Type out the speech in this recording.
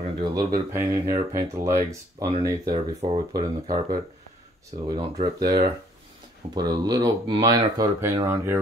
We're going to do a little bit of painting here, paint the legs underneath there before we put in the carpet so that we don't drip there. We'll put a little minor coat of paint around here.